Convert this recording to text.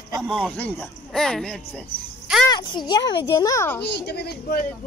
Pa manze, sa. Hein. Merd fes. Ah, figir, savedir non.